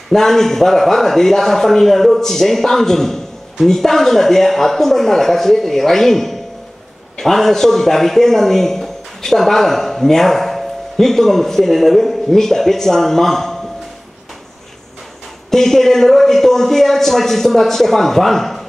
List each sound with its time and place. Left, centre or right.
0.1 s a man's voice: centre
15.5 s a man's voice: centre